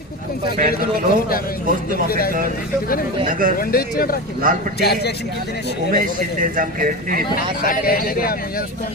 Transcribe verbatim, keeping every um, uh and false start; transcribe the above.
Pad kilo Kaustubh Ambekar, नगर, लाल पट्टी व उमेश शिंदे, जामखेड, निळी पट्टी.